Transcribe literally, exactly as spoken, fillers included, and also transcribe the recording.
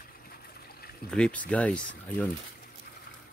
Grapes, guys. Ayun.